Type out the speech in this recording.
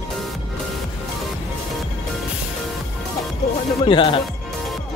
Takbuhan naman.